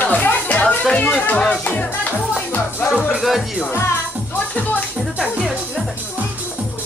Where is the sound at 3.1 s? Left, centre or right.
Centre.